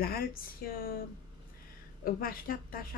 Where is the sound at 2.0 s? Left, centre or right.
Left.